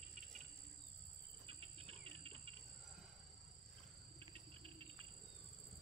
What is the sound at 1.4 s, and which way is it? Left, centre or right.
Cricket, right.